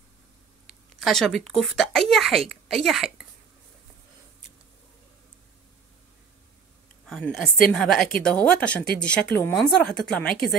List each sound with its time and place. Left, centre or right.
0.9 s a woman's voice: centre
7.1 s speech: centre